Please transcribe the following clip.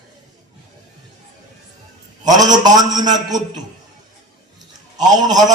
ಹೊಲದ ಬಾಂಧದ ಮ್ಯಾಗ ಕೂತು ಅವನ ಹೊಲ.